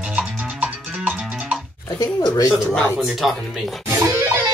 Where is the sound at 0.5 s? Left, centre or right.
Right.